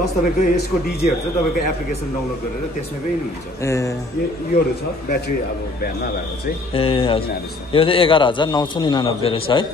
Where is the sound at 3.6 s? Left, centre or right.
Centre.